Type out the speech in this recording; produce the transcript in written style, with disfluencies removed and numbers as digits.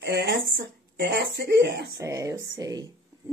Essa, essa e essa. É, eu sei.